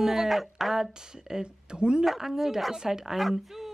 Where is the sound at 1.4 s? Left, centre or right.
Right.